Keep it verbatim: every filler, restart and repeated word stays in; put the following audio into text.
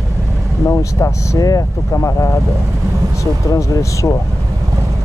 Não está certo, camarada, seu transgressor.